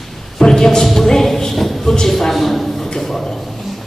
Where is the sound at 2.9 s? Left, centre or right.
Centre.